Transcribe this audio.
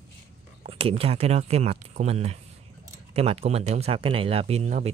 Kiểm tra cái đó, cái mạch của mình nè. Cái mạch của mình thì không sao, cái này là pin nó bị.